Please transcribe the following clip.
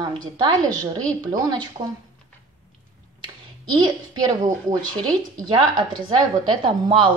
Детали, жиры, пленочку. И в первую очередь я отрезаю вот это малое.